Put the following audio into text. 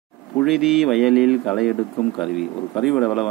புழுதி வயலில் களை எடுக்கும் கருவி. ஒரு கருவியோட விலை.